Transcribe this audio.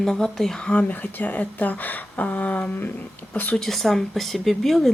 Зеленоватой гамме, хотя это по сути сам по себе белый.